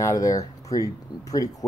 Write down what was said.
Out of there pretty quick.